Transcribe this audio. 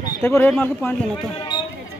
तेरे को रेड मार के पॉइंट लेना था।